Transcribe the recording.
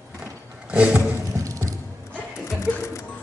Okay.